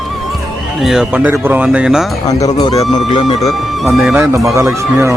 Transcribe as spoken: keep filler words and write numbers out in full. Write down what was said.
நீங்கள் பண்டரிபுரம் வந்தீங்கன்னா அங்கேருந்து ஒரு இரநூறு கிலோமீட்டர் வந்தீங்கன்னா இந்த மகாலட்சுமியும்.